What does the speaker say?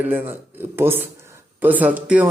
ഇപ്പോൾ സത്യം.